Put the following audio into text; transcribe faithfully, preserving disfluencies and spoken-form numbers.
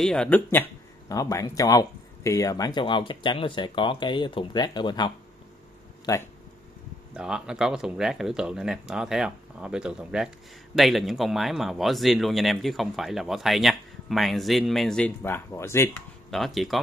Đức nha. Đó, bản châu Âu thì bản châu Âu chắc chắn nó sẽ có cái thùng rác ở bên hông. Đây. Đó, nó có cái thùng rác là biểu tượng này nè, đó thấy không? Đó, biểu tượng thùng rác. Đây là những con máy mà vỏ zin luôn nha anh em, chứ không phải là vỏ thay nha. Màn zin, men zin và vỏ zin. Đó, chỉ có.